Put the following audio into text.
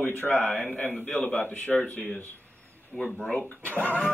We try, and the deal about the shirts is we're broke.